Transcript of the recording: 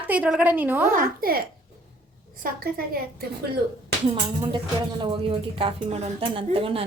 ಇದ್ರೊಳಗಡೆ ನೀನು? ಆಗ್ತೆ, ಸಖತ್ತಾಗಿ ಆಗ್ತೆ ಫುಲ್ಲು. ಮಂಗ್ ಮುಂಡೆ ಕೇಳೋದಲ್ಲ, ಹೋಗಿ ಹೋಗಿ ಕಾಫಿ ಮಾಡು ಅಂತ. ನಾನು ತಗೊಂಡು.